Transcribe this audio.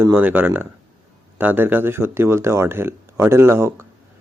মনে করে না। তাদের কাছে সত্যি বলতে অঢেল। অঢেল না হোক।